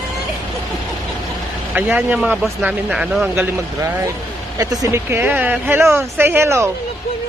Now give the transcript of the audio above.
Ayan yung mga boss namin na ano, ang galing mag-drive. Ito si Mikel. Hello, say hello.